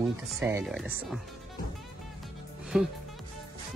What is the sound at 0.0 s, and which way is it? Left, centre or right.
Speech, centre.